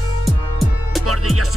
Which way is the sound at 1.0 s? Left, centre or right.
Right.